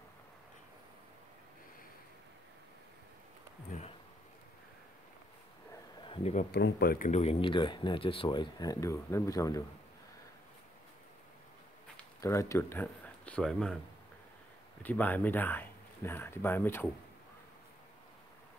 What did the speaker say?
นี่ก็ต้องเปิดกันดูอย่างนี้เลยน่าจะสวยฮะดูท่านผู้ชมดู แต่ละจุดฮะสวยมาก อธิบายไม่ได้นะอธิบายไม่ถูก